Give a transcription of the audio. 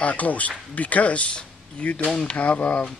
Closed, because you don't have a